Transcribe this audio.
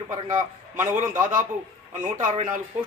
పరంగా మన ఊళ్ళో దాదాపు 164 పోస్టులు.